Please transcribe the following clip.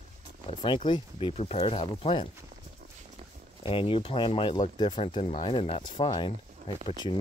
Quite frankly, be prepared, have a plan. And your plan might look different than mine, and that's fine, right? But you